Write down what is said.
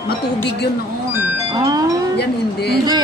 Matubig yun noon. Ah. Yan hindi. Hindi.